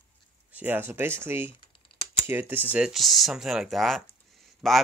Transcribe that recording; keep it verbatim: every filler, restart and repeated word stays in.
So yeah, so basically here, this is it, just something like that. But I